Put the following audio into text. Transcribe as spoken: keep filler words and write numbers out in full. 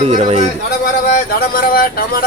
ఇరవై ఐదు.